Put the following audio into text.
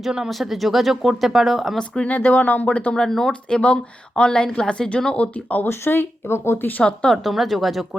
জন্য আমার সাথে যোগাযোগ করতে পারো। আমার স্ক্রিনে দেওয়া নম্বরে তোমরা নোটস এবং অনলাইন ক্লাসের জন্য অতি অবশ্যই এবং অতি সত্বর তোমরা যোগাযোগ।